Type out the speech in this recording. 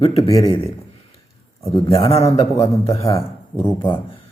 ಬಿಟ್ಟು ಬೇರೆ ಇದೆ. ಅದು ಜ್ಞಾನಾನಂದವಾದಂತಹ ರೂಪ.